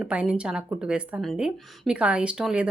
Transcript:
పైనుంచి అనక్కుట్టు వేస్తానండి. మీకు ఆ ఇష్టం లేదు.